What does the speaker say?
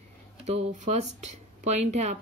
तो first point है।